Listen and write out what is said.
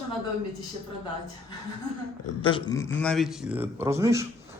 Надо вміти ще продати. Навіть, розумієш,